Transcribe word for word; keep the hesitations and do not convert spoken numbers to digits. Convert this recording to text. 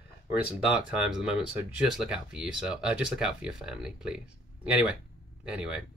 We're in some dark times at the moment, so just look out for yourself. Uh, just look out for your family, please. Anyway, anyway.